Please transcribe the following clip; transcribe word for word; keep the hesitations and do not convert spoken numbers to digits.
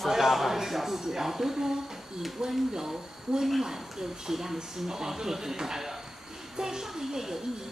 请雇主来多多以温柔、温暖又体谅的心来配合的。在上个月，有一名。